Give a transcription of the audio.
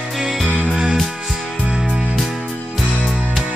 Demons.